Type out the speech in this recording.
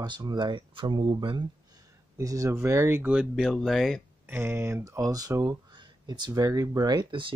Awesome light from Wuban. This is a very good build light, and also it's very bright, as